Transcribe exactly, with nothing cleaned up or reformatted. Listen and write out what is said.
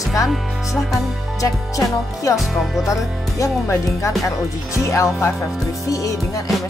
Kan, silahkan cek channel Kios Komputer yang membandingkan R O G G L lima lima tiga V A dengan M.